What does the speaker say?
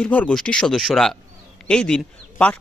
নির্ভর গোষ্ঠীর সদস্যরা। এই দিন পাট।